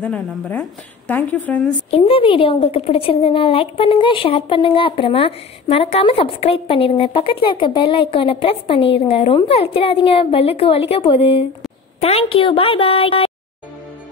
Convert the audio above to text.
நான் நம்புகிறேன். Thank you friends. இந்த வீடியோ உங்களுக்கு பிடிச்சிருந்ததுன்னா லைக் பண்ணுங்கள், ஷேர் பண்ணுங்கள், அப்புறமா மறக்காமல் சப்ஸ்கிரைப் பண்ணிடுங்க. பக்கத்தில் இருக்க பெல் ஐக்கானை ப்ரெஸ் பண்ணிடுங்க. ரொம்ப அழுத்திடாதீங்க, பெல்லுக்கு வலிக்க போகுது. Thank you, bye bye.